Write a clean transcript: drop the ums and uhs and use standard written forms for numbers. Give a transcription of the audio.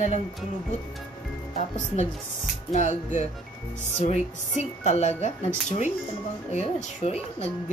Lang kulubot. Tapos nag sink talaga. Nag-shrink. Ano bang, ayun, shrink.